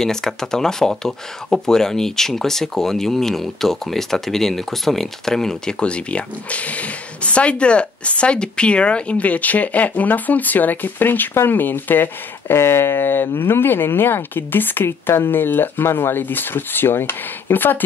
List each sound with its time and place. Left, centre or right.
0.0 s speech: centre
5.8 s speech: left